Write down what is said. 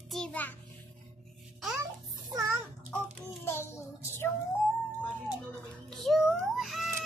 Giraffe. And some of names. You.